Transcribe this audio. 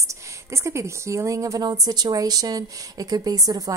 This could be the healing of an old situation. It could be sort of like